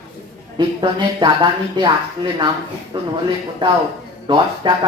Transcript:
কীর্তনে চাঁদা নিতে আসলে নাম কীর্তন হলে কোথাও 10 টাকা।